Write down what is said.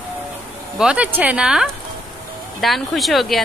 बहुत अच्छा है ना? दान खुश हो गया।